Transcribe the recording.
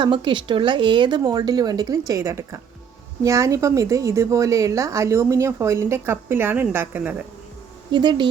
നമുക്കിഷ്ടമുള്ള ഏത് മോൾഡിൽ വേണമെങ്കിലും ചെയ്തെടുക്കാം. ഞാനിപ്പം ഇത് ഇതുപോലെയുള്ള അലൂമിനിയം ഫോയിലിന്റെ കപ്പിലാണ് ഉണ്ടാക്കുന്നത്. ഇത്.